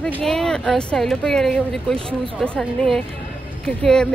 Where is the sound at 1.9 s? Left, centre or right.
Right.